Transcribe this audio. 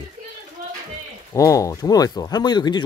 어, 정말 맛있어. 할머니도 굉장히.